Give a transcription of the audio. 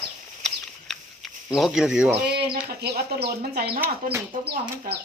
งัวเขากินสีบ่ โอ้ยนะคะเก็บเอาตัวโลนมันใส่เนาะตัวนี้ตัวม่วงมันก็